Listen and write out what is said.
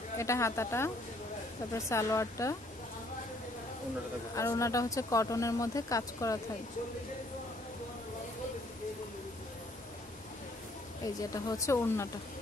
এটা হাতাটা, তারপর সালোয়ারটা, আর ওনাটা হচ্ছে কটনের মধ্যে কাজ করা থাকবে। এই যেটা হচ্ছে ওড়নাটা।